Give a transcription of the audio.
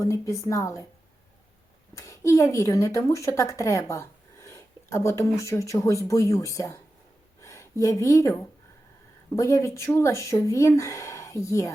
Не пізнали. І я вірю не тому, що так треба, або тому, що чогось боюся. Я вірю, бо я відчула, що він є.